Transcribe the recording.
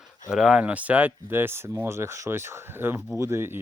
Реально сядь, десь може щось буде. І